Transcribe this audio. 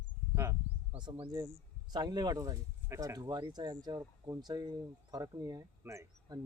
असं म्हणजे चांगले वाटून राहिले का धुवारीचा यांच्यावर कोणताही फरक नाही आहे. नाही. आणि.